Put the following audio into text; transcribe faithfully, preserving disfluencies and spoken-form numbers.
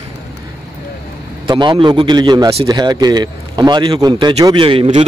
तमाम लोगों के लिए मैसेज है कि हमारी हुकूमतें जो भी मौजूदा।